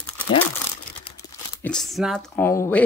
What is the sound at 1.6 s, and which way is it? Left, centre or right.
Speech, centre.